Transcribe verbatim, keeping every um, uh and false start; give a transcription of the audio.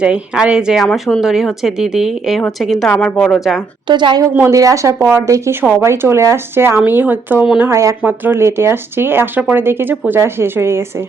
আর এই যে আমার সুন্দরী হচ্ছে দিদি, এই হচ্ছে কিন্তু আমার বড় যা। তো যাই হোক, মন্দিরে আসার পর দেখি সবাই চলে আসছে, আমি হয়তো মনে হয় একমাত্র লেটে আসছি। আসার পরে দেখি যে পূজা শেষ হয়ে গেছে।